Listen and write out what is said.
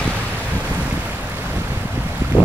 (no speech)